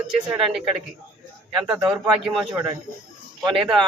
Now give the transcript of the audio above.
వచ్చేసాడండి ఇక్కడికి. ఎంత దౌర్భాగ్యమో చూడండి. పోనేదో.